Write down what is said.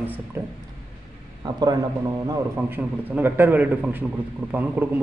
Concept. அப்புறம் என்ன பண்ணுவோம்னா, ஒரு ஃபங்க்ஷன் கொடுத்தோன்னா vector valued function கொடுப்பாங்க. கொடுக்கும்போது.